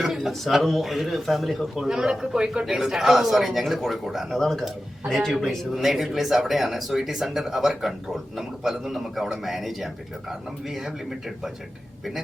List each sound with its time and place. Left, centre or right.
0.0 s speech: centre